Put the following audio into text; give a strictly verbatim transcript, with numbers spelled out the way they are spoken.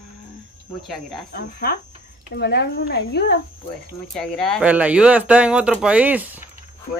Muchas gracias. Ajá. Le mandaron una ayuda. Pues muchas gracias. Pero la ayuda está en otro país. Pues.